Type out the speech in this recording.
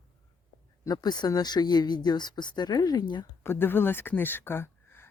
Написано, що є відеоспостереження. Подивилась книжка.